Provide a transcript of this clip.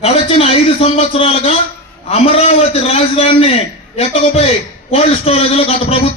గడిచిన 5 సంవత్సరాలుగా అమరావతి రాజధానిని ఎత్తకుపోయి కోల్డ్ స్టోరేజ్ లో గత ప్రభుత్వం.